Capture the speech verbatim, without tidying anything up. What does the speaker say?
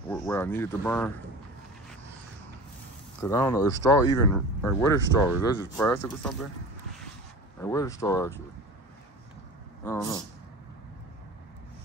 Where I need it to burn. Cause I don't know, is straw even, like what is straw? Is that just plastic or something? Like what is straw actually? I don't know.